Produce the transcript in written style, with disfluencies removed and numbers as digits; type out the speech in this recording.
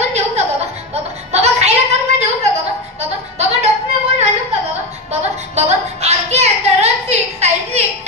देऊ का बाबा? बाबा, बाबा, खायला करू का देऊ का बाबा? बाबा, बाबा, डॉक्टर बोलून आणू का बाबा? बाबा, बाबा, आरती अंदर खायची.